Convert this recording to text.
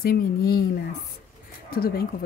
E meninas, tudo bem com